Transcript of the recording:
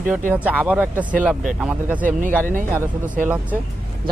ভিডিওটি হচ্ছে আবারও একটা সেল আপডেট। আমাদের কাছে এমনি গাড়ি নেই, আর শুধু সেল হচ্ছে।